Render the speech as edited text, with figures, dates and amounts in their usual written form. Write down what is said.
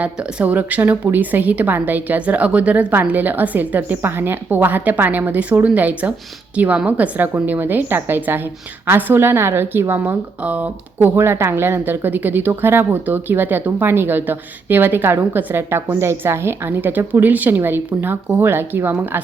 संरक्षण पुडीसहित बांधायच्या. जर अगोदरच बांधलेलं असेल तर ते वाहत्या पाण्यामध्ये सोडून द्यायचं किंवा मग कचराकुंडीमध्ये टाकायचं आहे. आसोला नारळ किंवा मग कोहोळा टांगल्यानंतर कधी कधी तो खराब होतो किंवा त्यातून पाणी गळतं, तेव्हा ते काढून कचऱ्यात टाकून द्यायचं आहे आणि त्याच्या पुढील शनिवारी पुन्हा कोहोळा किंवा मग.